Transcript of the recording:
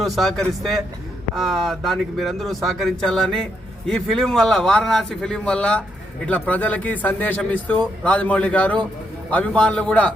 సహకరిస్తే దానికి మీరందరూ సహకరించాలని, ఈ ఫిలిం వల్ల, వారణాసి ఫిలిం వల్ల ఇట్లా ప్రజలకి సందేశం ఇస్తూ రాజమౌళి గారు అభిమానులు కూడా.